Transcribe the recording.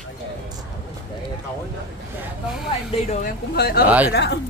Tối quá em đi đường em cũng hơi ớn rồi đó.